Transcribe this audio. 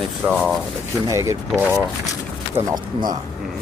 Fra Kim Heger på den 18.